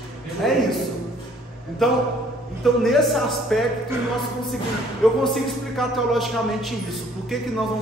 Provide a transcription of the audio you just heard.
É isso. Então nesse aspecto nós conseguimos. Eu consigo explicar teologicamente isso. Por que que nós não